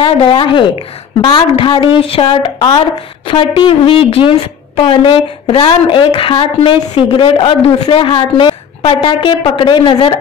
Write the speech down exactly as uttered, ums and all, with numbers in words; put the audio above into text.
गया है। बागधारी शर्ट और फटी हुई जीन्स पहने राम एक हाथ में सिगरेट और दूसरे हाथ में पटाखे पकड़े नजर।